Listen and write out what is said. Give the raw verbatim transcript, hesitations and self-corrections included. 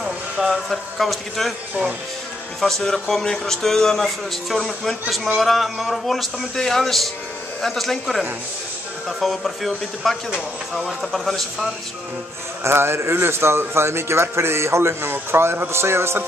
Og það, þær gáfust ekkert upp og mér fannst við vera komin í einhverja stöðu þarna fjórum mörkum undir sem maður var að, maður var að vonast að myndi aðeins endast lengur, en mm. það fáum við bara fjögur bít í bakið og þá er þetta bara þannig sem farið, sko. En það er augljóst að það er mikið verkferli í hálfleiknum og hvað er hægt að segja við?